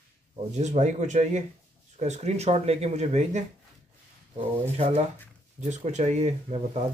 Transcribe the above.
और जिस भाई को चाहिए उसका स्क्रीनशॉट लेके मुझे भेज दें, तो इंशाल्लाह जिसको चाहिए मैं बता।